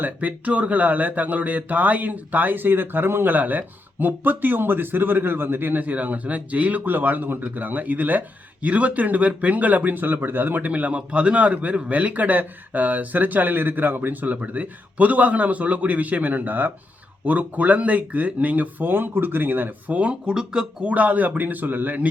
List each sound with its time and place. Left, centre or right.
0.0 s speech: right
3.3 s speech: right
10.7 s speech: right
18.9 s speech: right
20.2 s speech: centre
20.8 s speech: right